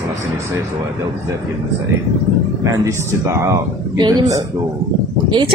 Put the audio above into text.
La CNSS وهذا وبزاف ديال المسائل، ما عنديش استطاعه. يعني.